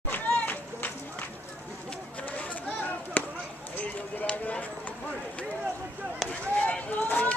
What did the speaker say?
There you go, get out of there.